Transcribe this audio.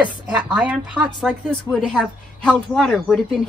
Iron pots like this would have held water, would have been